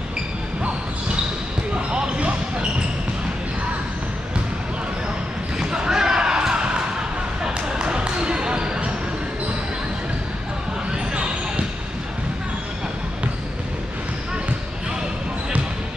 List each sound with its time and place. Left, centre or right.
1.9 s basketball bounce: right
5.6 s basketball bounce: centre
11.1 s basketball bounce: right